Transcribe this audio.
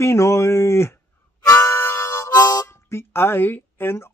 Pinoy. Pinoy.